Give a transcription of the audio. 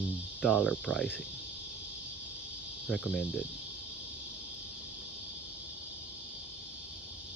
Dollar pricing. Recommended.